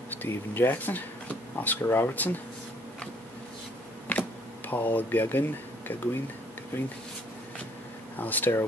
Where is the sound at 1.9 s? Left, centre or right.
Left.